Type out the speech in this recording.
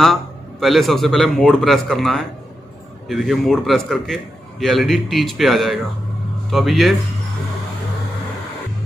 हाँ, पहले सबसे पहले मोड प्रेस करना है। ये देखिए मोड प्रेस करके ये एलईडी टीच पे आ जाएगा। तो अभी ये।